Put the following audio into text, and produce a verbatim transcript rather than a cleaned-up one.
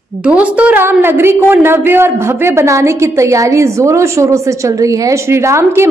दोस्तों, रामनगरी को नव्य और भव्य बनाने की तैयारी जोरों शोरों से चल रही है। श्री राम के।